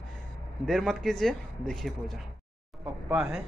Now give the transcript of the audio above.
देर मत कीजिए, देखिए पूजा। पप्पा है।